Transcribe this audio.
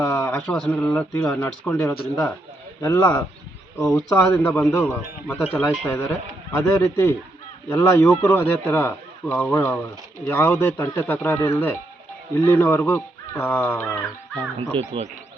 ಆಶ್ವಾಸನೆಗಳೆಲ್ಲ ನಡ್ಸ್ಕೊಂಡಿರೋದ್ರಿಂದ ಎಲ್ಲ ಉತ್ಸಾಹದಿಂದ ಬಂದು ಮತ ಚಲಾಯಿಸ್ತಾ ಇದ್ದಾರೆ. ಅದೇ ರೀತಿ ಎಲ್ಲ ಯುವಕರು ಅದೇ ಥರ ಯಾವುದೇ ತಂಟೆ ತಕರಾರಿಲ್ಲದೆ ಇಲ್ಲಿನವರೆಗೂ. ಶಾಂತಿಯುತವಾಗಿ.